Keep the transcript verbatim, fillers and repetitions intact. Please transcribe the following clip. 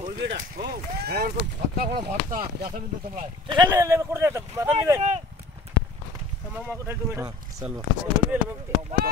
হ্যাঁ, ভর্তা করো, ভর্তা বেচা কিন্তু তোমরা। হ্যাঁ, চলো।